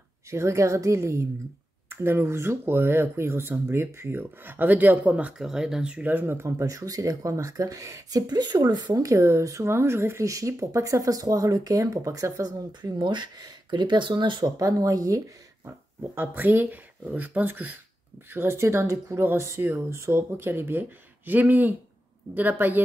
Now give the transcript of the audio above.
J'ai regardé dans le Wouzou, quoi, à quoi il ressemblait. Puis avec des aquamarqueurs, hein, dans celui-là, je me prends pas le chou, c'est des aquamarqueurs. C'est plus sur le fond que souvent je réfléchis pour pas que ça fasse trop harlequin, pour pas que ça fasse non plus moche, que les personnages soient pas noyés. Voilà. Bon, après, je pense que je suis restée dans des couleurs assez sobres qui allaient bien. J'ai mis de la paillette.